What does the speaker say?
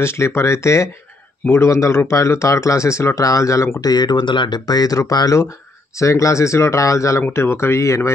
Sleeper అయితే 300 రూపాయలు. Third class ఏసీలో ట్రావెల్ చేయాలనుకుంటే 775 రూపాయలు. సెకండ్ క్లాస్ ఏసీలో ట్రావెల్ చేయాలనుకుంటే 1080.